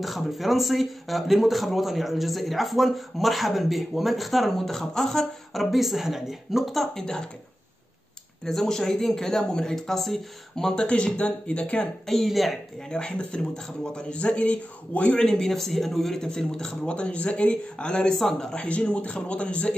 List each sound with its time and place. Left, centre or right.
0.0 s a man's voice: centre
8.5 s speech: centre
12.1 s a man's voice: centre
12.9 s a man's voice: centre
15.1 s speech: centre
18.6 s a man's voice: left